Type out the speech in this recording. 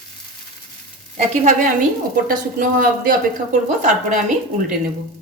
একইভাবে আমি ওপরটা শুকনো হওয়া অবধি অপেক্ষা করব, তারপরে আমি উল্টে নেব।